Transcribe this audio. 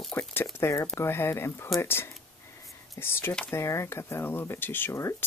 Quick tip there. Go ahead and put a strip there. I cut that a little bit too short.